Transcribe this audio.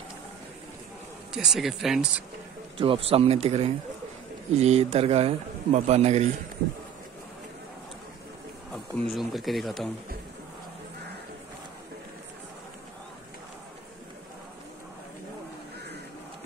जैसे कि फ्रेंड्स जो आप सामने दिख रहे हैं ये दरगाह है बाबा नगरी। आपको मैं जूम करके दिखाता हूँ।